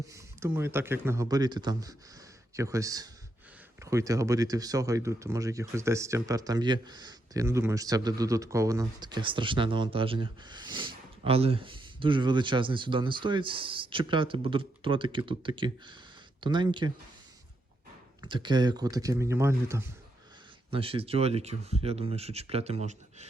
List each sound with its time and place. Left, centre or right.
0.1 s speech: centre
18.2 s speech: centre
20.7 s speech: right